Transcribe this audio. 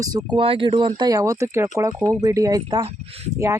ಸುಖವಾಗಿಡು ಅಂತ ಯಾವತ್ತೂ ಕೇಳ್ಕೊಳಕ್ಕೆ ಹೋಗಬೇಡಿ, ಆಯಿತಾ? ಯಾಕೆ?